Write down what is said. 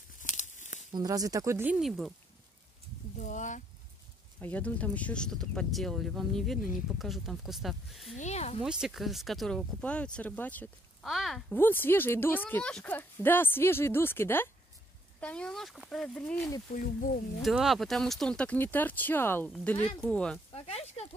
Он разве такой длинный был? Да. А я думаю, там еще что-то подделали. Вам не видно, не покажу, там в кустах. Нет. Мостик, с которого купаются, рыбачат. А! Вон свежие доски. Немножко. Да, свежие доски, да? Там немножко продлили по-любому. Да, потому что он так не торчал далеко. Покажешь, как